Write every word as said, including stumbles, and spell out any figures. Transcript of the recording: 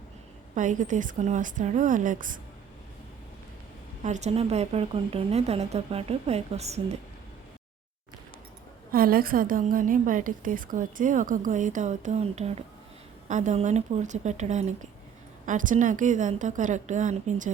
పైకి తీసుకుని వస్తాడు అలెక్స్. అర్చన భయపడుకుంటూనే తనతో పాటు పైకి వస్తుంది. అలెక్స్ ఆ దొంగని బయటికి తీసుకువచ్చి ఒక గొయ్యి తవ్వుతూ ఉంటాడు ఆ దొంగని పూడ్చిపెట్టడానికి. అర్చనకి ఇదంతా కరెక్ట్గా అనిపించదు.